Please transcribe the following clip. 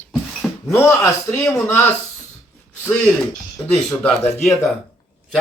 Ну, а стрім у нас в силі. Іди сюди до діда.